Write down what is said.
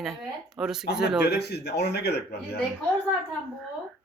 Evet. Orası güzel Ama oldu. gereksiz. Ona ne gerek var yani? Dekor zaten bu.